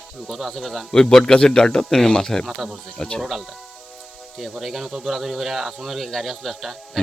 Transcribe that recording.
লোক তো আছে বেজান। ওই বট গাছের ডালটা তার মাথায় মাথা পড়ছে। বড় ডালটা। তারপরে এখানে তো দৌড়াদৌড়ি করে আশ্রমের গাড়ি আসলো একটা।